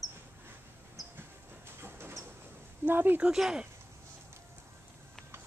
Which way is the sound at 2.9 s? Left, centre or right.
Right.